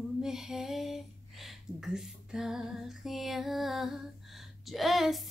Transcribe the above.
में है गुस्ताखियाँ जैसे।